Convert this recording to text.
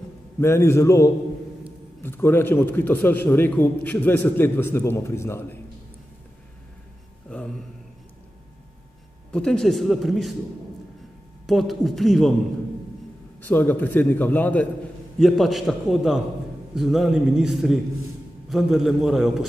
Meni zelo, da tako rečem, odkritosrčno rekel, še 20 let vas ne bomo priznali. Potem se je seveda premislil. Pod vplivom svojega predsednika vlade je pač tako, da zunanji ministri vendarle morajo.